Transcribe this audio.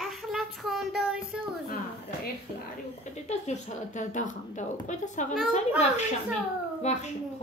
ეხლაც ხო უნდა ვისაუბროთ? არა, ეხლა არის უკვე და დაღამდა უკვე და საღამოს არის ვახშამი. ვახშამი.